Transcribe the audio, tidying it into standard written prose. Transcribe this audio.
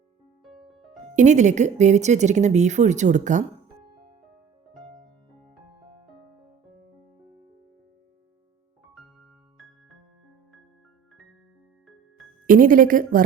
ഇനി ഇതിലേക്ക് വേവിച്ച് വെച്ചിരിക്കുന്ന ബീഫ് ഒഴിച്ചു കൊടുക്കാം. ഇനി ഇതിലേക്ക്